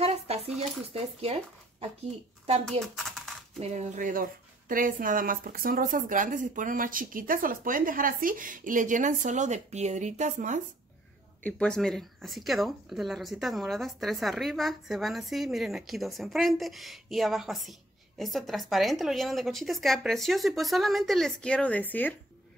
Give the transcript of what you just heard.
Hasta así ya si ustedes quieren. Aquí también, miren alrededor, tres nada más, porque son rosas grandes y ponen más chiquitas, o las pueden dejar así y le llenan solo de piedritas más. Y pues miren, así quedó de las rositas moradas, tres arriba, se van así, miren aquí dos enfrente y abajo así. Esto transparente, lo llenan de gochitas, queda precioso. Y pues solamente les quiero decir.